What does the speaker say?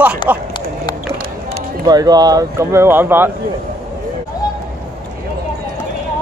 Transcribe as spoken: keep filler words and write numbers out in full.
唔係啩？咁樣玩法？